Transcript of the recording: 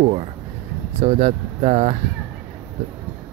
So that.